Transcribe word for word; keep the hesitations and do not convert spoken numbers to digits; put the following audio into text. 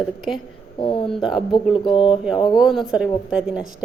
ಅದಕ್ಕೆ ಒಂದು ಹಬ್ಬಗಳ್ಗೋ ಯಾವಾಗೋ ಒಂದೊಂದು ಸರಿ ಹೋಗ್ತಾಯಿದ್ದೀನಿ ಅಷ್ಟೇ.